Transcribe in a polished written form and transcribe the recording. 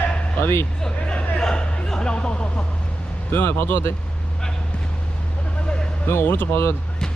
까비. 도영아, 봐줘야 돼. 도영아, 오른쪽 봐줘야 돼.